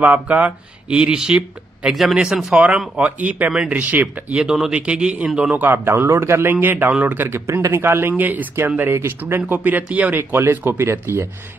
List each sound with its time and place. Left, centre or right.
0.0 s speech: right
0.8 s speech: centre
1.9 s speech: centre
2.5 s a man's voice: right
4.3 s a man's voice: right
5.7 s a man's voice: right
6.1 s speech: right
6.4 s a man's voice: right
7.4 s speech: right
8.2 s a man's voice: right
9.2 s speech: right
9.8 s a man's voice: right
10.1 s speech: right